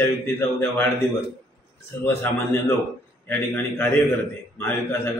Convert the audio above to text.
त्या व्यक्तीचा उद्या वाढदिवस, सर्वसामान्य लोक या ठिकाणी कार्यकर्ते महाविकास.